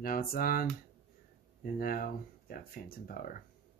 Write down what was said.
Now it's on, and now got phantom power.